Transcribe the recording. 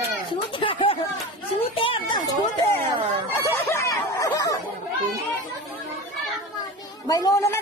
Shooter! Shooter! Shooter! May lolo na.